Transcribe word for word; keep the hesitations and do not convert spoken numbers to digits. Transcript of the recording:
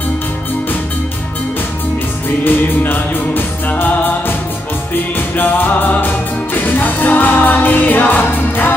Myslím na ňu snáď už postýkrát. Natália.